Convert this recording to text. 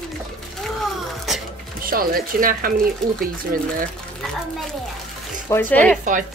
Charlotte, do you know how many Orbeez are in there? A million. What is it?